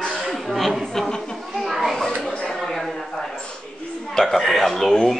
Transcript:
Takapihan luu.